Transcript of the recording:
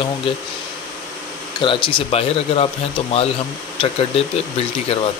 होंगे। कराची से बाहर अगर आप हैं तो माल हम ट्रक अड्डे पे बिल्टी करवाते।